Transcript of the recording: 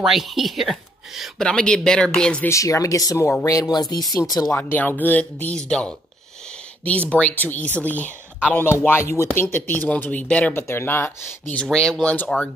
Right here. But I'm going to get better bins this year. I'm going to get some more red ones. These seem to lock down good. These don't. These break too easily. I don't know why. You would think that these ones would be better, but they're not. These red ones are